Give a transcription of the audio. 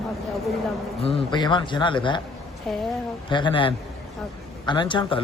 ครับแถวบุรีรัมย์ เป็นไงบ้างชนะหรือแพ้ แพ้ครับ แพ้คะแนน ครับ อันนั้นช่างต่อย